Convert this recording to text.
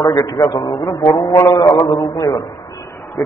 కూడా గట్టిగా చదువుకుని, పూర్వం వాళ్ళు అలా చదువుకునేవారు.